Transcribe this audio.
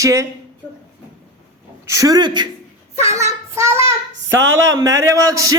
Çürük. Sağlam. Sağlam. Sağlam. Meryem alkışı.